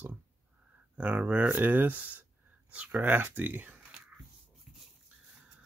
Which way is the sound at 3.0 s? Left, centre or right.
Right.